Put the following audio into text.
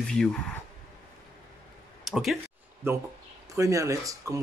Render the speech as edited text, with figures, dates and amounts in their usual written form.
View. Ok? Donc, première lettre, comme